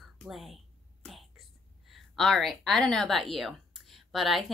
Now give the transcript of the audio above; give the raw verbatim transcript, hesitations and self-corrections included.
Lay eggs. All right, I don't know about you, but I think